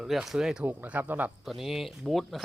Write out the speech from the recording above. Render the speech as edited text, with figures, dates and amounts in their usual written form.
เลือกซื้อให้ถูกนะครับสำหรับตัวนี้บูทนะ